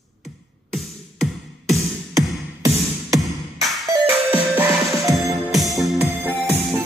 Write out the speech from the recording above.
(no speech)